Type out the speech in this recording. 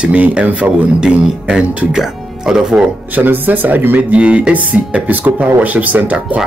Tumi mfa wɔn din nto dwa. Ɔdɔfoɔ, hyɛ no sɛ saa dwumadie yi si Episcopal Worship Center kwa.